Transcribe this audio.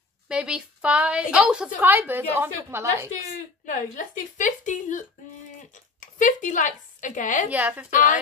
Maybe 5. Yeah, oh, subscribers. Yeah, oh, I'm talking about likes. Let's do 50 likes again. Yeah, 50 likes.